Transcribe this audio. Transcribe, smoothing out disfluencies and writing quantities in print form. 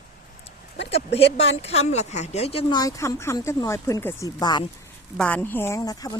มันกับเห็ดบานค่ำล่ะค่ะ เดี๋ยวจักหน่อยค่ำๆ จักหน่อยเพิ่นก็สิบาน บานแฮงนะคะ